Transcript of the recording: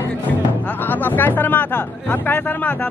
आप काहे शर्मा था, आप काहे शर्मा था?